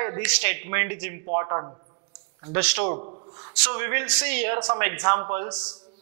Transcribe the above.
This statement is important. Understood? So we will see here some examples.